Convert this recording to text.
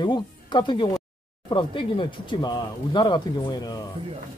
외국 같은 경우라도 땡기면 죽지만 우리나라 같은 경우에는.